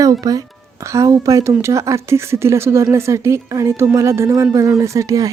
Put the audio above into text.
हा उपाय तुमच्या आर्थिक स्थितीला सुधारण्यासाठी आणि तुम्हाला धनवान बनवण्यासाठी आहे.